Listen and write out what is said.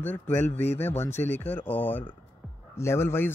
अंदर 12 वेव है 1 से लेकर, और लेवल वाइज।